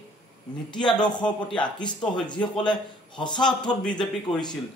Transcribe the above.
নীতি আদৰ্শৰ প্ৰতি আকৃষ্ট হৈ যিসকলে সঁচা অৰ্থত বিজেপি কৰিছিল।